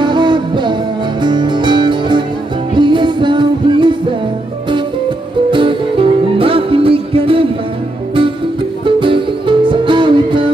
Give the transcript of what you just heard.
Please down, please down. Makinig ka naman sa awit.